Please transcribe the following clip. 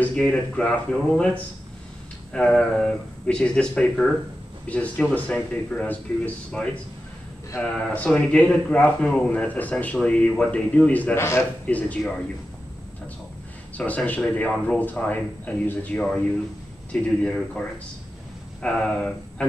Gated graph neural nets, which is this paper, which is still the same paper as previous slides. So in a gated graph neural net, essentially what they do is that F is a GRU. That's all. So essentially they unroll time and use a GRU to do the recurrence. And